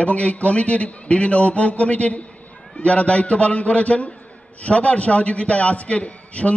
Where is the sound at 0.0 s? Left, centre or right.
Left.